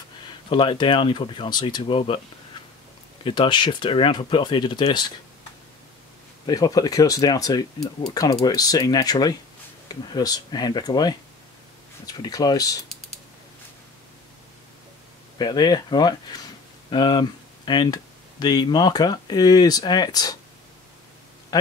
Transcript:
If I lay it down, you probably can't see too well, but it does shift it around if I put it off the edge of the desk. But if I put the cursor down to kind of where it's sitting naturally, get my hand back away. That's pretty close. About there, all right. And the marker is at